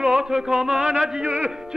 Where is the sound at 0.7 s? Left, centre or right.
Right.